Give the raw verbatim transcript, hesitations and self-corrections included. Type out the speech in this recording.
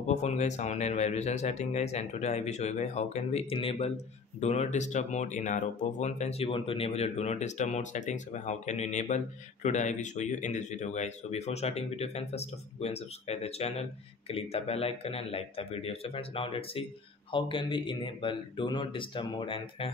Oppo phone guys, sound and vibration setting guys, and today I will show you guys how can we enable do not disturb mode in our Oppo phone. Friends, you want to enable your do not disturb mode settings, so how can you enable? Today I will show you in this video guys. So before starting video friends, first of all go and subscribe the channel, click the bell icon and like the video. So friends, now let's see how can we enable do not disturb mode and